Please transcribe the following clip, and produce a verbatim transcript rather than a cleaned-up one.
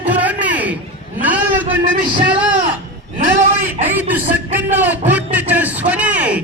దూరాన్ని నాలుగు నిమిషాల నలభై ఐదు సెకండ్ల పూర్తి చేసుకొని.